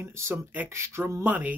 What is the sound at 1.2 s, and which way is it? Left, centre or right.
Speech, right.